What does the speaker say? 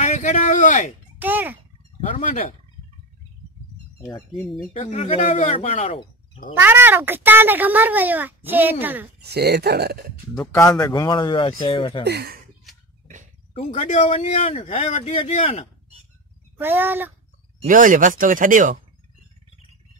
آهي ڪيڏانهن ويو آهي؟ ٽيڙ. سرمنڊ. ٽريڪٽر ڪيڏانهن ويو آهي پاڻ وارو؟ پاڻ وارو دڪان تي گهمڻ ويو آهي. شيء وٺڻ. شيء وٺڻ. دڪان تي گهمڻ ويو آهي شيء وٺڻ. تون گڏيو وڃي آ نه شيء وٺي اچي آ نه. ويو هلو. ويو هلي بس توکي ڇڏي ويو.